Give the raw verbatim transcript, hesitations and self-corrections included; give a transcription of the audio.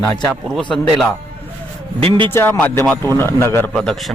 दिनाच्या पूर्वसंध्येला दिंडीच्या माध्यमातून नगर प्रदक्षिणा.